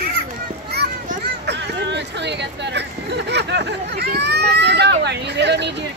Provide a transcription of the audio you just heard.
Tell me it gets better. They're not whining. They don't need you to.